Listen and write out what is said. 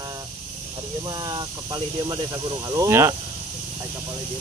Hari ieu mah kapalih dieu mah Desa Gunung Halu. Ya. Ari kapalih dieu.